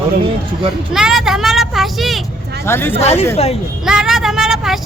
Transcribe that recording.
नराधमाला फाशी. झालीच पाहिजे. नराधमाला फाशी.